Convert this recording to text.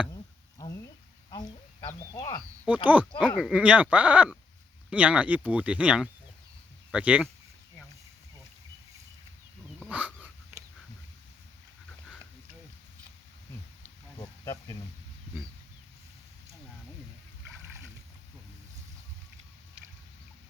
เอา เอา กำคอ โอ้โห เอา อิหยังปาด อิหยังล่ะ อีปูติ อิหยัง ปลาเข็ง กบจับกิน ข้างหน้ามึงนี่นะ